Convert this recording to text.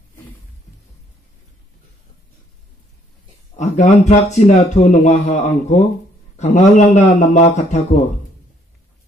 Aganprakchina to nongaha angko, kangalrangna nama kattako.